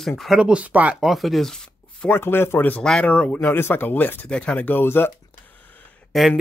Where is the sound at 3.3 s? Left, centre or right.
Left.